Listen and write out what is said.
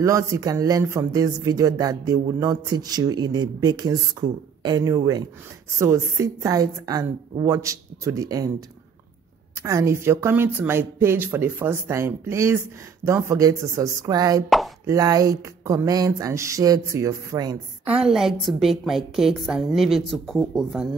Lots you can learn from this video that they will not teach you in a baking school anywhere. So sit tight and watch to the end. And if you're coming to my page for the first time, please don't forget to subscribe, like, comment, and share to your friends. I like to bake my cakes and leave it to cool overnight.